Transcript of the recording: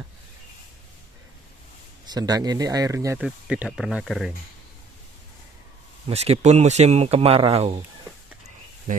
Sendang ini airnya itu tidak pernah kering, meskipun musim kemarau. Nah,